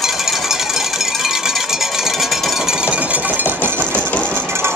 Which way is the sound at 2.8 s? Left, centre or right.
Right.